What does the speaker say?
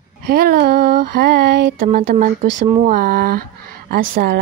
Hello, hai teman-temanku semua.